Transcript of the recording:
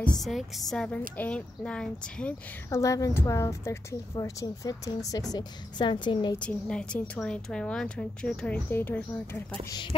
6, 7, 8, 9, 10, 11, 12, 13, 14, 15, 16, 17, 18, 19, 20, 21, 22, 23, 24, 25.